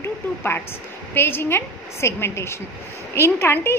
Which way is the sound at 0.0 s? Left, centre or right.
Left.